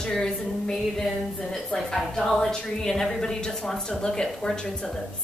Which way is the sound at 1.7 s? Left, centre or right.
Centre.